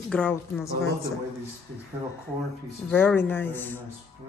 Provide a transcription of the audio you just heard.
Grout называется. Very nice. Very nice.